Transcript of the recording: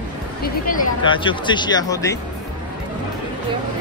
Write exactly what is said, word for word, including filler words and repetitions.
Káťo, chceš jahody?